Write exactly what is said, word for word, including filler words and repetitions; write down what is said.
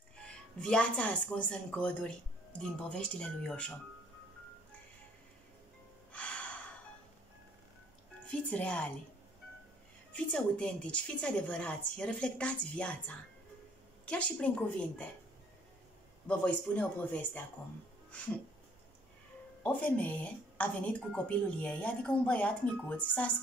Viața ascunsă în coduri din poveștile lui Osho. Fiți reali, fiți autentici, fiți adevărați, reflectați viața, chiar și prin cuvinte. Vă voi spune o poveste acum. O femeie a venit cu copilul ei, adică un băiat micuț, să